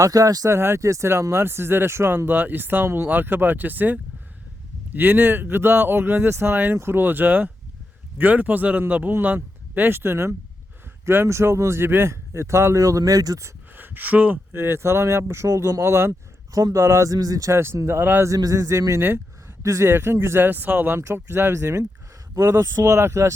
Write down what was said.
Arkadaşlar herkese selamlar. Sizlere şu anda İstanbul'un arka bahçesi yeni gıda organize sanayinin kurulacağı Gölpazarı'nda bulunan 5 dönüm, görmüş olduğunuz gibi tarla yolu mevcut. Şu tarama yapmış olduğum alan komple arazimizin içerisinde. Arazimizin zemini düze yakın, güzel, sağlam, çok güzel bir zemin. Burada su var arkadaşlar.